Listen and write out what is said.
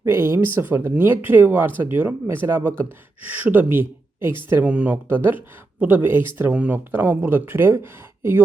Ve eğimi sıfırdır. Niye türevi varsa diyorum. Mesela bakın, şu da bir ekstremum noktadır. Bu da bir ekstremum noktadır. Ama burada türev yok.